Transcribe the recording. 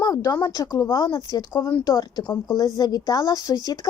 Вдома чаклувала над святковим тортиком, коли завітала сусідка.